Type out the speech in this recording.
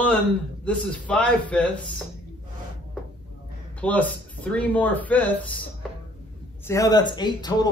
This is 5/5 plus 3 more fifths. See how that's 8 total